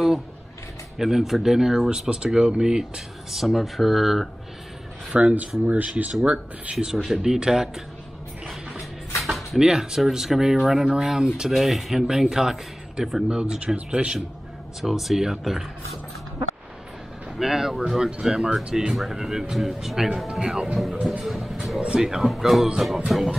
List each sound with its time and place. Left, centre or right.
0.9 s speech: centre
1.9 s speech: centre
5.1 s speech: right
7.1 s speech: centre
9.2 s a sound: centre
9.6 s speech: centre
11.5 s speech: centre
13.3 s speech: centre
14.8 s speech: centre
17.4 s speech: centre
18.9 s speech: centre
21.7 s speech: right
22.0 s speech: centre